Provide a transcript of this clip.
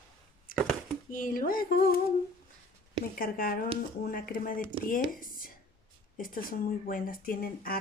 Y luego me cargaron una crema de pies. Estas son muy buenas, tienen